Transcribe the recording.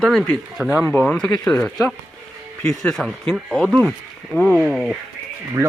다른 빛 전에 한번 소개시켜드렸죠? 빛을 삼킨 어둠. 오, 물량.